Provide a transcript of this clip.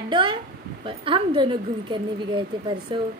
है, पर हम दोनों घूम करने भी गए थे परसों।